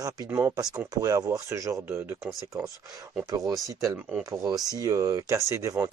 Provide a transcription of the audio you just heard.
Rapidement parce qu'on pourrait avoir ce genre de conséquences. On pourrait aussi casser des.